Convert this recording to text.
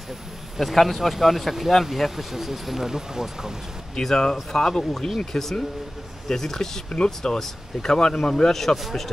Das kann ich euch gar nicht erklären, wie heftig das ist, wenn da Luft rauskommt. Dieser Farbe Urinkissen, der sieht richtig benutzt aus. Den kann man immer im Merch-Shop bestellen.